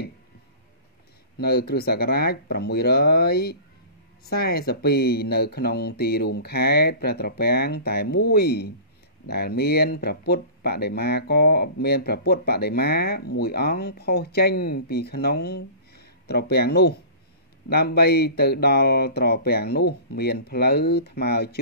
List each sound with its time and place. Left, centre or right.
1.4 s speech: left